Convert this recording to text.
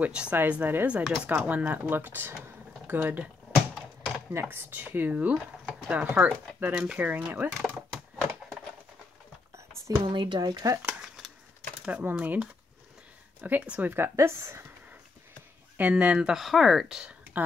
Which size that is. I just got one that looked good next to the heart that I'm pairing it with. That's the only die cut that we'll need. Okay, so we've got this. And then the heart,